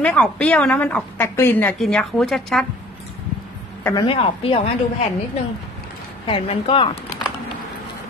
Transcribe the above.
ไม่ออกเปรี้ยวนะ มันออกแต่กลิ่นเนี่ยกลิ่นยาคูชัดๆ แต่มันไม่ออกเปรี้ยวนะดูแผ่นนิดนึง แผ่นมันก็